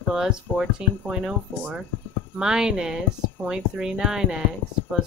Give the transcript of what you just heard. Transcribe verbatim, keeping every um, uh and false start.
plus fourteen point oh four minus zero point three nine x plus